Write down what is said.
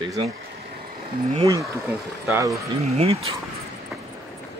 Muito confortável e muito.